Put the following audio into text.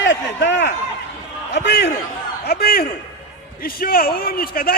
Да. Обыгрывай, обыгрывай. Еще, умничка, дай.